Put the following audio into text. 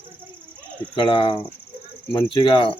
ఇక్కడ మంచిగా.